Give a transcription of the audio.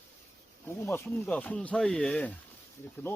고구마 순과 순 사이에 이렇게.